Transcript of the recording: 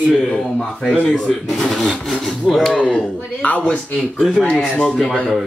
Go on my Facebook, nigga. Bro, I was in class, smoking like a